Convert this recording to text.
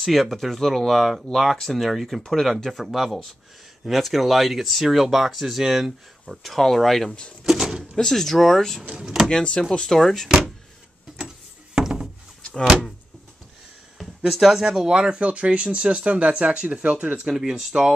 See it, but there's little locks in there. You can put it on different levels, and that's going to allow you to get cereal boxes in or taller items. This is drawers. Again, simple storage. This does have a water filtration system. That's actually the filter that's going to be installed.